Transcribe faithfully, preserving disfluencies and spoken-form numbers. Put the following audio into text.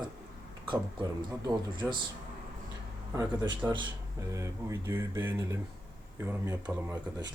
Kabuklarımızla dolduracağız. Arkadaşlar, bu videoyu beğenelim, yorum yapalım arkadaşlar.